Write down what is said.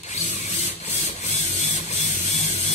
(no speech)